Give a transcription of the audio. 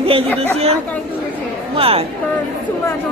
You can't do this here? I can't do this here. Why? Because it's too much.